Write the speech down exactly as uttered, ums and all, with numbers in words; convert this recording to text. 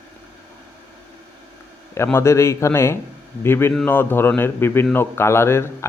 আমাদের এইখানে বিভিন্ন ধরনের বিভিন্ন কালারের।